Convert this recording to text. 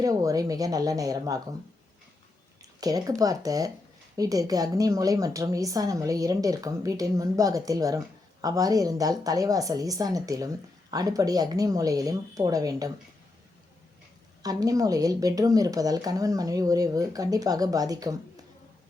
ஓரை மிக நல்ல நேரமாகும். கிழக்கு பார்த்த வீட்டிற்கு அக்னி மூலை மற்றும் ஈசான மூலை இரண்டிற்கும் வீட்டின் முன்பாகத்தில் வரும். அவ்வாறு இருந்தால் தலைவாசல் ஈசானத்திலும் அடுப்படி அக்னி மூலையிலும் போட வேண்டும். அக்னி மூலையில் பெட்ரூம் இருப்பதால் கணவன் மனைவி உறவு கண்டிப்பாக பாதிக்கும்.